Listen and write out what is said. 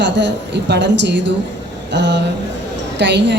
കഥ ഈ പടം ചെയ്തു. കഴിഞ്ഞ.